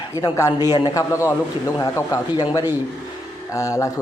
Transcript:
ที่ต้องการเรียนนะครับ แล้วก็ลูกศิษย์ลูกหาเก่าๆที่ยังไม่ได้ หลักสูตร